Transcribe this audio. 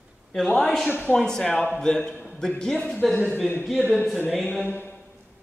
Elisha points out that the gift that has been given to Naaman